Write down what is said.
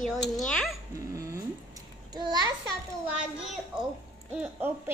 Videonya. Terus satu lagi.